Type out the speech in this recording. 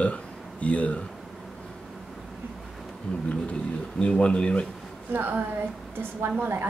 Ear. Below the ear. Only one only, right? No, there's one more like.